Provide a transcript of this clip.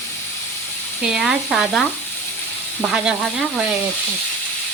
পেঁয়াজ আদা ভাজা ভাজা হয়ে গেছে।